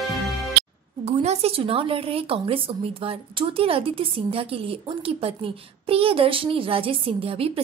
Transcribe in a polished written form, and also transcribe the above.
गुना से चुनाव लड़ रहे कांग्रेस उम्मीदवार ज्योतिरादित्य सिंधिया के लिए उनकी पत्नी प्रियदर्शनी राजे सिंधिया भी।